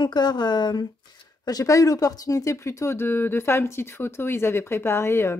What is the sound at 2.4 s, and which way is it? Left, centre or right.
Speech, left.